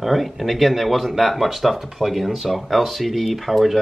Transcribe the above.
All right, and again, there wasn't that much stuff to plug in, so LCD, power jack.